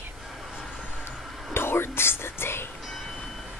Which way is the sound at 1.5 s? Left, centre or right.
Left.